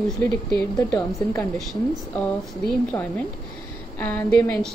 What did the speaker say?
Usually dictate the terms and conditions of the employment, and they mention.